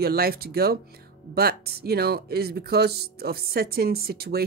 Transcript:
Your life to go, but it's because of certain situations.